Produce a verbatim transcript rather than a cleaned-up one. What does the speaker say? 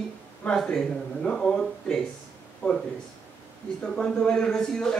Más tres nada más, ¿no? O tres, O tres. ¿Listo? ¿Cuánto vale el residuo?